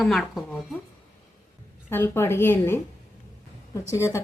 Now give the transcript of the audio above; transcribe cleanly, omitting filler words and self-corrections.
ಮಾಡ್ಕೋಬೋದು. ಸ್ವಲ್ಪ ಅಡುಗೆ ಎಣ್ಣೆ, ರುಚಿಗೆ.